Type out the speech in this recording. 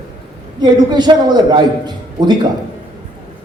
যে এডুকেশন আমাদের রাইট, অধিকার।